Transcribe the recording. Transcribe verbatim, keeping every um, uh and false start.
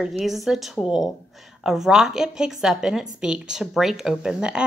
Uses a tool, a rock it picks up in its beak, to break open the egg.